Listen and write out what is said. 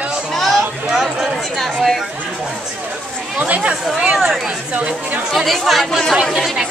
No, doesn't seem that way. Well, they have three of them, so if we don't get it, they might.